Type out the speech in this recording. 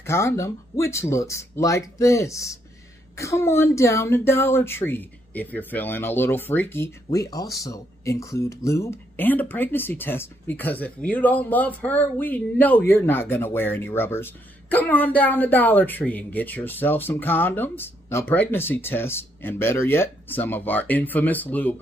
Condom, which looks like this. Come on down to Dollar Tree. If you're feeling a little freaky, we also include lube and a pregnancy test, because if you don't love her, we know you're not going to wear any rubbers. Come on down to Dollar Tree and get yourself some condoms, a pregnancy test, and better yet, some of our infamous lube.